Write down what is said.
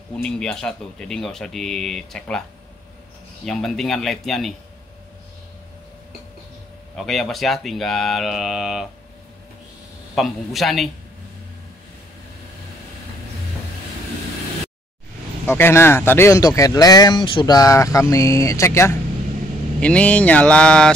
Kuning biasa tuh, jadi nggak usah dicek lah. Yang penting kan LED-nya nih. Oke ya bos ya, tinggal pembungkusan nih. Oke, nah tadi untuk headlamp sudah kami cek ya. Ini nyala.